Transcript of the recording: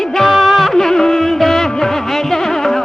சிதானந்த நடனம்.